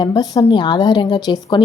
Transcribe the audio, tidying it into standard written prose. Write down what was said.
నెంబర్స్ని ఆధారంగా చేసుకొని.